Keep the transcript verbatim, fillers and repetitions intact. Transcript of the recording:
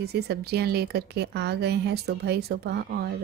इसी सब्जियां लेकर के आ गए हैं सुबह ही सुबह। और।